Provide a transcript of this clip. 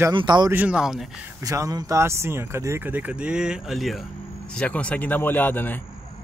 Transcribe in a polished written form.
Já não tá original, né? Já não tá assim, ó. Cadê, cadê, cadê? Ali, ó. Vocês já conseguem dar uma olhada, né?